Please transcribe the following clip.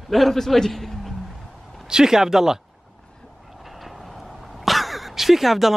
لا يرفس وجهك. إيش فيك يا عبد الله؟ إيش فيك يا عبد الله؟